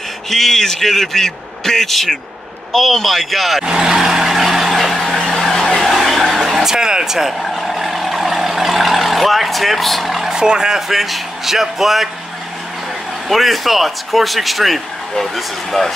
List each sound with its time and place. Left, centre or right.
0.3 s a man's voice: centre
3.6 s vehicle: centre
7.3 s vehicle: centre
10.3 s speech: centre
10.9 s speech: centre
13.3 s speech: centre